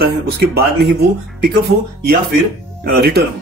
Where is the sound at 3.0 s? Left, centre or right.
Right.